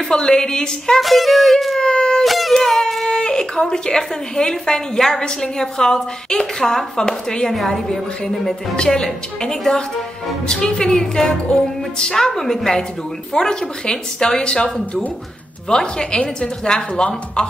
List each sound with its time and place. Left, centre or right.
0.1 s a woman's voice: centre
1.0 s music: centre
1.8 s a sound: left
2.2 s a sound: centre
2.5 s a woman's voice: centre
3.1 s a woman's voice: centre
15.7 s a woman's voice: centre